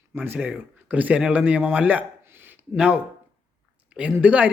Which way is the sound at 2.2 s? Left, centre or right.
Right.